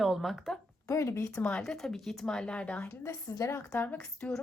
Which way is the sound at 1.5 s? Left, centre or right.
Centre.